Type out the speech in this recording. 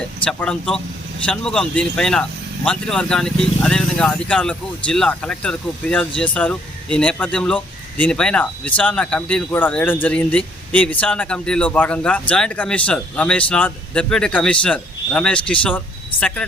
చెప్పడంతో షణ్ముగం దీనిపైన మంత్రివర్గానికి, అదేవిధంగా అధికారులకు, జిల్లా కలెక్టర్కు ఫిర్యాదు చేశారు. ఈ నేపథ్యంలో దీనిపైన విచారణ కమిటీని కూడా వేయడం జరిగింది. ఈ విచారణ కమిటీలో భాగంగా joint commissioner Ramesh Nath, deputy commissioner Ramesh Kishore, secretary.